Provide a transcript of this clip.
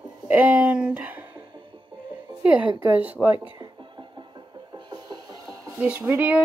And yeah, I hope you guys like this video.